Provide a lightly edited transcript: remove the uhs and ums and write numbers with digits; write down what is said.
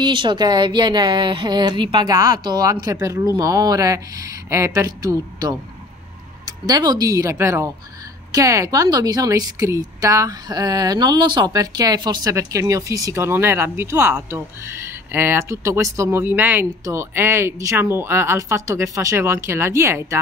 Che viene ripagato anche per l'umore e per tutto. Devo dire però che quando mi sono iscritta, non lo so perché, forse perché il mio fisico non era abituato a tutto questo movimento e diciamo al fatto che facevo anche la dieta.